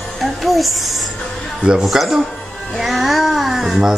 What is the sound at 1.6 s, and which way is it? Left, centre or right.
Speech, centre.